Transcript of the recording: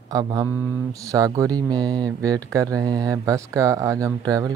अब हम सागोरी में वेट कर रहे हैं बस का। आज हम ट्रैवल।